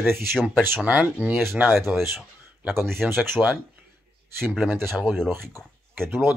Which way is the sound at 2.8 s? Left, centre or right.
Centre.